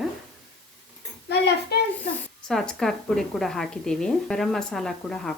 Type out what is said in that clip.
My left hand. So ಅಚ್ಕಾರದ ಪುಡಿ ಕೂಡ ಹಾಕಿದ್ದೀವಿ. ಗರಂ ಮಸಾಲ ಕೂಡ.